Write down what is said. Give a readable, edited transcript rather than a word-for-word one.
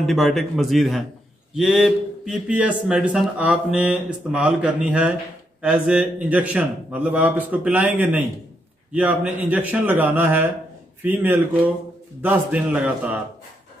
Antibiotic मज़ीद हैं। ये PPS medicine आपने इस्तेमाल करनी है as a injection, मतलब आप इसको पिलाएंगे नहीं, ये आपने इंजेक्शन लगाना है फीमेल को 10 दिन लगातार।